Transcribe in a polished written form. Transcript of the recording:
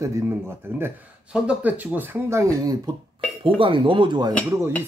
있는 것 같아요. 근데 선덕대 치고 상당히 보강이 너무 좋아요. 그리고 이